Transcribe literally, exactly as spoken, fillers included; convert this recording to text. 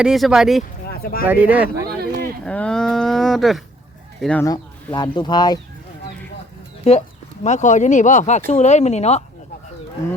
ดีสบายดีสบายดีเด้อ เออเด้อ พี่น้องเนาะหลานตุพาย เพื่อมาขออยู่นี่บ่ฝากสู้เลยมื้อนี้เนาะ อื